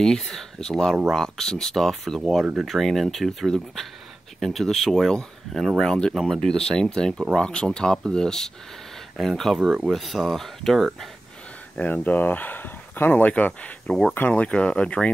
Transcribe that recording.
Is a lot of rocks and stuff for the water to drain into through into the soil and around it. And I'm going to do the same thing, put rocks on top of this and cover it with dirt. And kind of like it'll work kind of like a drain.